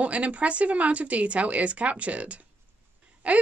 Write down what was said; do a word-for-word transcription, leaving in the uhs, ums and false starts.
An impressive amount of detail is captured.